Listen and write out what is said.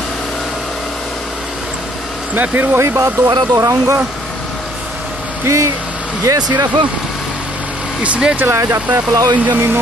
मैं फिर वही बात दोबारा दोहराऊंगा कि ये सिर्फ इसलिए चलाया जाता है प्लाव इन ज़मीनों।